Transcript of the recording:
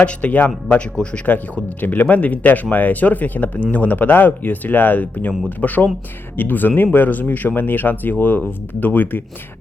Бачите, я бачу якогось чувачка, який ходить прямо біля мене, він теж має серфінг, я на нього нападаю і стріляю по ньому дробашом, йду за ним, бо я розумію, що в мене є шанс його добити.